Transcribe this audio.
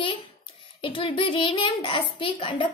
It will be renamed as peak under.